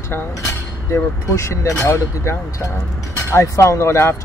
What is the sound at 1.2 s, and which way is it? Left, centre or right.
Speech, left.